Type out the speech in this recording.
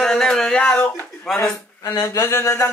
Cuando.